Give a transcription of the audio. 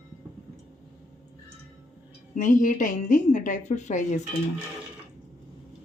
నెయ్యి హీట్ అయింది. ఇంకా dry fruit fry చేసుకుందాం.